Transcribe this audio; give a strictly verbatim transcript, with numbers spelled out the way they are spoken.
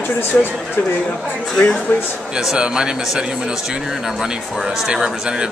Introduce yourself to the uh, readers, please. Yes, uh, my name is Sergio Munoz Junior, and I'm running for a state representative.